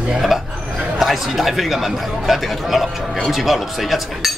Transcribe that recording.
係咪？大是大非嘅問題就一定係同一立場嘅，好似嗰個六四一齊。